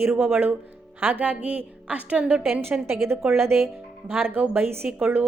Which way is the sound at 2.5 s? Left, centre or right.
Right.